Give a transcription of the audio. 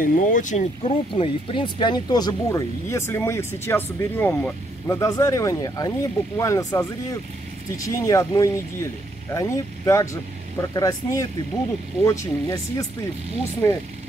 Но очень крупные, и в принципе они тоже бурые. Если мы их сейчас уберем на дозаривание, они буквально созреют в течение одной недели. Они также прокраснеют и будут очень мясистые, вкусные.